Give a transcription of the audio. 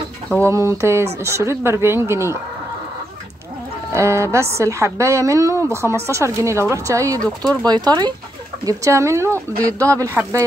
هو ممتاز. الشريط ب40 جنيه، بس الحبايه منه ب15 جنيه. لو رحت اي دكتور بيطري جبتها منه بيدوها بالحبايه.